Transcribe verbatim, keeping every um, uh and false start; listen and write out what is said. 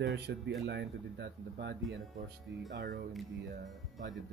Should be aligned to the dot in the body, and of course the arrow in the uh, body of the